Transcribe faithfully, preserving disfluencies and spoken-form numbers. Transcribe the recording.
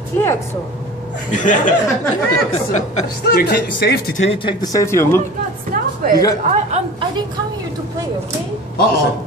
Lexo. Yeah, can, safety. Can you take the safety and look? Oh my God, stop it. Got- I, I'm, I didn't come here to play, okay? Uh-oh.